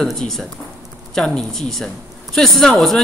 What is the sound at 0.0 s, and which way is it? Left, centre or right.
Speech, centre.